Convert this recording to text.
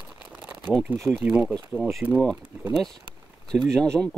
Bon, tous ceux qui vont au restaurant chinois, ils connaissent. C'est du gingembre.